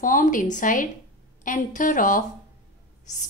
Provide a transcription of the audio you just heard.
Formed inside anther of.